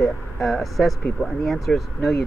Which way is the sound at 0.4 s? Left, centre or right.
Centre.